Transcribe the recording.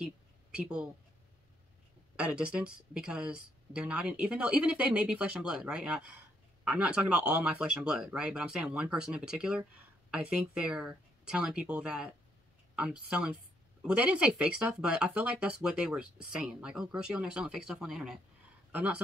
Keep people at a distance because they're not in, even if they may be flesh and blood, right? And I'm not talking about all my flesh and blood, right? But I'm saying one person in particular, I think they're telling people that I'm selling, well, they didn't say fake stuff, but I feel like that's what they were saying. Like, oh, girl, she on there selling fake stuff on the internet. I'm not